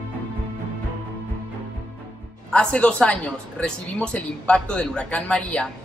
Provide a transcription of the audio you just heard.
Hace 2 años recibimos el impacto del huracán María.